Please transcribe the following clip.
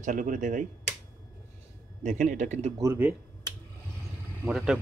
চালু করে দেখাই। দেখেন এটা কিন্তু ঘুরবে, মোটরটা।